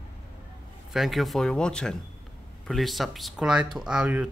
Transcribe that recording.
Thank you for your watching. Please subscribe to our